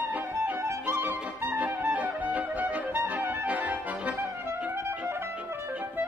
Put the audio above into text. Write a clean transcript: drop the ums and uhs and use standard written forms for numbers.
(no speech)